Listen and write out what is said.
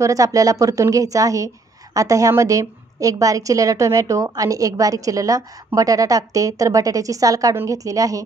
आपल्याला परतून घ्यायचं आहे. आता ह्यामध्ये एक बारीक चिरलेला टोमॅटो आणि एक बारीक चिरलेला बटाटा टाकते. तर बटाट्याची साल काढून घेतलेली आहे.